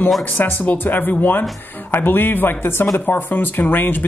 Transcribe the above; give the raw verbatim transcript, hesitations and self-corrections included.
More accessible to everyone. I believe like that some of the parfums can range